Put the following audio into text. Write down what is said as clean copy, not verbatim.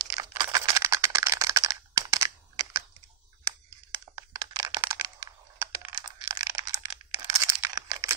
(no speech)